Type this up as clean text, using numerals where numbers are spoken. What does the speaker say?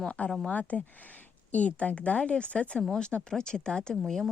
Аромати і так далі. Все це можна прочитати в моєму.